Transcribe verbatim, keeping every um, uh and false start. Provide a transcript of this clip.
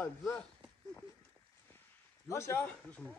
子。老乡。有什么？